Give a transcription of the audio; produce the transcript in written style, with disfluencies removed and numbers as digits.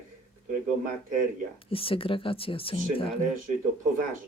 Którego materia Jest segregacja sanitarna. Przynależy do poważnych.